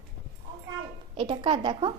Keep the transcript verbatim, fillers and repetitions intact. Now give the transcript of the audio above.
এটা কার দেখো।